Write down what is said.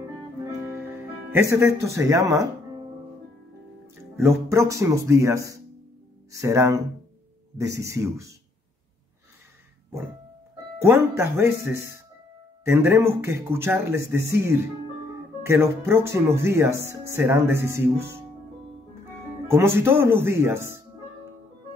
Ese texto se llama Los próximos días serán decisivos. Bueno, ¿cuántas veces tendremos que escucharles decir que los próximos días serán decisivos? Como si todos los días